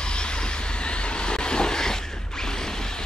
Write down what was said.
(no speech)